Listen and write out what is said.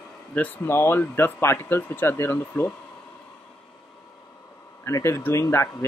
the small dust particles which are there on the floor, and it is doing that